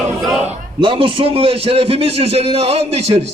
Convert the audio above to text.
Namusum ve şerefimiz üzerine and içeriz.